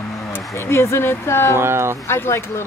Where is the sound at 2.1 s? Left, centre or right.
Left.